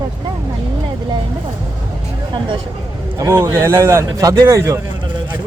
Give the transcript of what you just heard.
ഒക്കെ നല്ല ഇതിലായതുകൊണ്ട് കുഴപ്പമില്ല. സന്തോഷം. അപ്പോൾ എല്ലാവിധ സദ്യ കഴിച്ചോ?